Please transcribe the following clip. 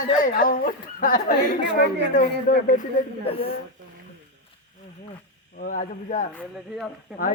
டேய், அவன். அது பூஜா.